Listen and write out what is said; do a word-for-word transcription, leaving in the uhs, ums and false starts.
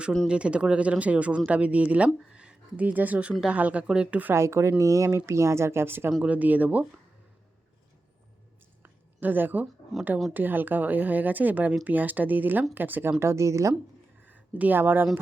রসুন যে থেতো করে রেখেছিলাম সেই রসুনটা আমি দিয়ে দিলাম। দিয়ে জাস্ট রসুনটা হালকা করে একটু ফ্রাই করে নিয়ে আমি পেঁয়াজ আর ক্যাপসিকামগুলো দিয়ে দেবো। তো দেখো মোটামুটি হালকা এ হয়ে গেছে। এবার আমি পেঁয়াজটা দিয়ে দিলাম, ক্যাপসিকামটাও দিয়ে দিলাম। দিয়ে আবারও আমি।